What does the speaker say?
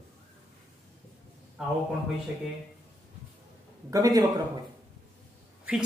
આવો પણ હોઈ શકે. ગમે તે વક્ર હોય. ફિક્સ.